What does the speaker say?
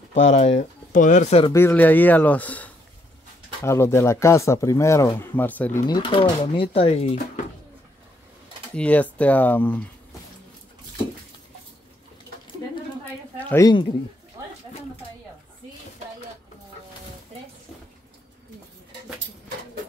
Para poder servirle ahí a los de la casa primero, Marcelinito, Elenita y a Ingrid. Sí, traía como tres.